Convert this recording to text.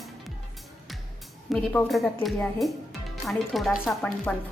मिरी पावडर घातलेली आहे आणि थोडासा आपण 1